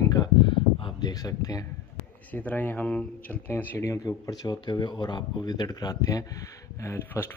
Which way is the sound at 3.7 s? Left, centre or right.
Left.